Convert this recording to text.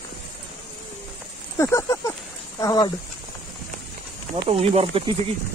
मैं तो वहीं बर्फ कट्टी थी।